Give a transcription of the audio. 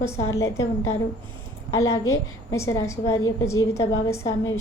సార్లు అయితే ఉంటారు. అలాగే మేషరాశి వారి యొక్క జీవిత భాగస్వామి.